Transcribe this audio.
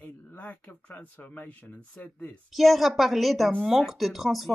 Pierre a parlé d'un manque de transformation.